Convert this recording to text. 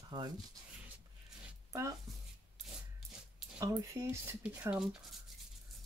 Home. But I refuse to become